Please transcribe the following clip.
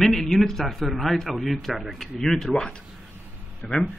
من ال unit بتاع الفهرنهايت أو ال unit بتاع الرانكن، ال unit الواحدة، تمام.